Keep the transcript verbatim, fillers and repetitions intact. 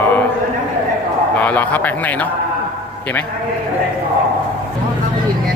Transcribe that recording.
รอรอเข้าไปข้างในเนาะ โอเคไหม